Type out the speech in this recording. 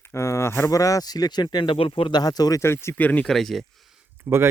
हरभरा सिलेक्शन 1044 1044ची पेरणी करायची आहे. बघा.